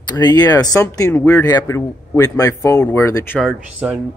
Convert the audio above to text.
Yeah, something weird happened with my phone where the charge